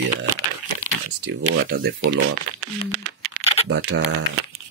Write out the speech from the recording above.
Ya Steve hata the follow up, but.